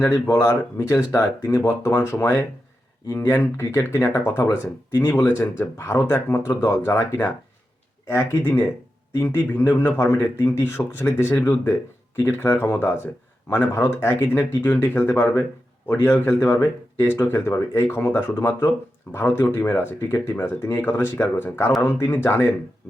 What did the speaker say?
Legendary bowler Mitchell Starc, তিনি বর্তমান সময়ে ইন্ডিয়ান ক্রিকেটকে নিয়ে একটা কথা বলেছেন। তিনি বলেছেন যে ভারত একমাত্র দল যারা কিনা একই দিনে তিনটি ভিন্ন ভিন্ন ফরম্যাটে তিনটি শক্তিশালী দেশের বিরুদ্ধে ক্রিকেট খেলার ক্ষমতা আছে। মানে ভারত একই দিনে টি-20 খেলতে পারবে, ওডিআইও খেলতে পারবে, টেস্টও খেলতে পারবে। এই ক্ষমতা শুধুমাত্র ভারতীয় টিমের আছে, ক্রিকেট টিমের আছে। তিনি এই কথাটা স্বীকার করেছেন, কারণ তিনি জানেন।